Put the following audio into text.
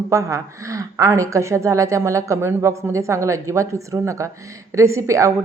पहा आणि कशा झाला त्या मला कमेंट बॉक्समध्ये सांगायला अजिबात विसरू नका. रेसिपी आवड.